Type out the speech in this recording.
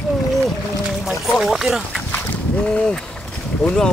Oh my god ទៀតអូអូនោះ។